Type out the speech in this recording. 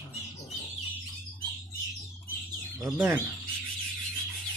Va bene.